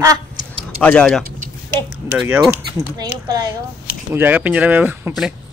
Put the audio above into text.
आजा आजा, डर गया वो। नहीं ऊपर आएगा वो। वो जाएगा पिंजरे में अपने।